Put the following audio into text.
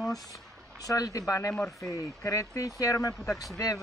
Σε όλη την πανέμορφη Κρήτη. Χαίρομαι που ταξιδεύει.